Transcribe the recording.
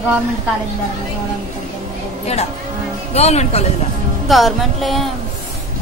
Government కాలేజీలో. Government కాలేజీలో. గవర్నమెంట్లో.